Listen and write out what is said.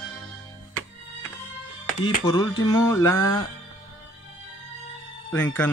Y por último la